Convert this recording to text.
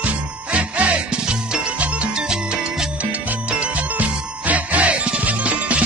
(no speech)